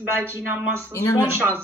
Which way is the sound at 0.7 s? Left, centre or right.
Left.